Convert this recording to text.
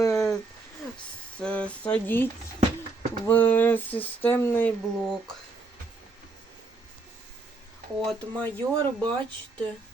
Садить в системний блок. От майор, бачите.